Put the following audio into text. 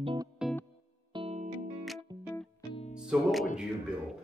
So what would you build?